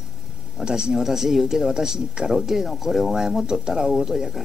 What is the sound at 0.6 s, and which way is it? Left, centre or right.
Speech, centre.